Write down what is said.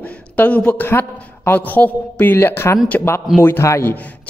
ទៅវឹកហាត់ឲ្យខុសពីលក្ខខណ្ឌច្បាប់មួយថៃ។